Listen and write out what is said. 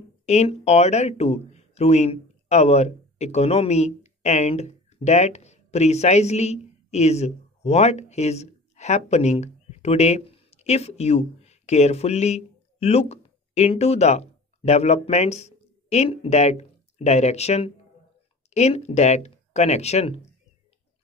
in order to ruin our economy, and that precisely is what is happening today. If you carefully look into the developments in that direction, in that connection.